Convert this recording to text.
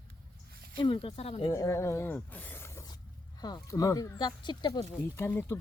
এমন করে সারা বানাই। হ্যাঁ, দাঁত ছিটটা পড়বো। এইখানে তো।